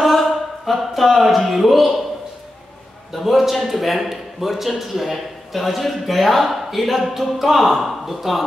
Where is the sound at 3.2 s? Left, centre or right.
Centre.